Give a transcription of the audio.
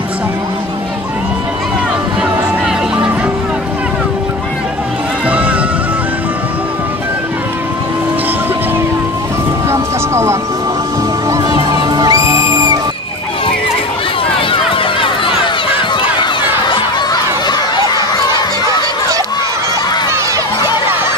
Piątka szkoła.